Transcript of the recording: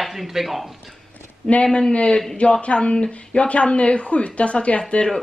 Äter inte veganskt. Nej, men jag kan skjuta så att jag äter.